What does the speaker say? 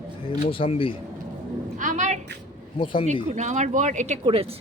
এই মোসাম্বি। আমার মোসাম্বি। দেখুন, আমার বর এটা করেছে।